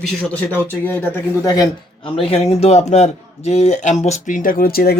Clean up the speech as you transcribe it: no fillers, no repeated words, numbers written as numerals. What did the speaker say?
বিশেষত সেটা হচ্ছে গিয়ে এটাতে কিন্তু দেখেন আমরা এখানে কিন্তু আপনার যে অ্যাম্বোস প্রিন্টটা করেছি, এটা।